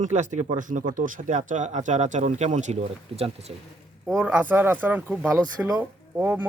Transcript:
কোন ক্লাস থেকে পড়াশোনা করতো? ওর সাথে আচার আচরণ কেমন ছিল ওর, একটু জানতে চাই। ওর আচার আচরণ খুব ভালো ছিল। ও।